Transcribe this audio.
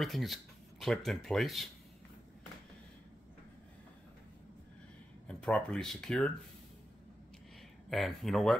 Everything is clipped in place and properly secured. And you know what?